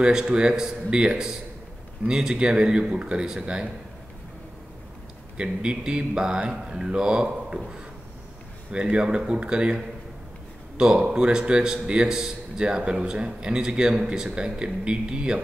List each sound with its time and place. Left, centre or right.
0.0 s a man's voice: centre
5.4 s a man's voice: centre
10.8 s a man's voice: centre